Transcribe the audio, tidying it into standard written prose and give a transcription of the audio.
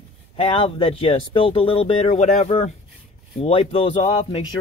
have that you spilt a little bit or whatever. Wipe those off. Make sure